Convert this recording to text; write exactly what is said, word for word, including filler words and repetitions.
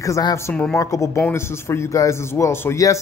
Because I have some remarkable bonuses for you guys as well. So yes,